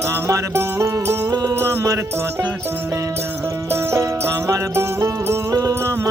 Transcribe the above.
আমার বউ আমার কথা শুনে না, আমার বউ।